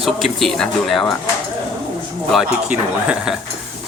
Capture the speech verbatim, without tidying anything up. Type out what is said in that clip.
ซุปกิมจินะดูแล้วอะ รอยพริกขี้หนู